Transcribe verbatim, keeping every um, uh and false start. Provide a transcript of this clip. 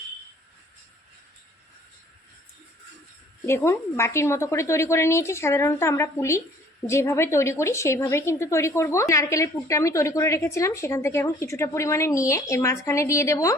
দেখুন, বাটির মতো করে তৈরি করে নিয়েছি। সাধারণত আমরা পুলি যেভাবে তৈরি করি সেইভাবেই কিন্তু তৈরি করব। নারকেলের পুরটা আমি তৈরি করে রেখেছিলাম, সেখান থেকে এখন কিছুটা পরিমাণে নিয়ে এর মাঝখানে দিয়ে দেব।